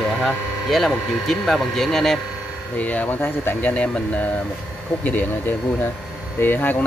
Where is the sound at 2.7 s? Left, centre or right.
Centre.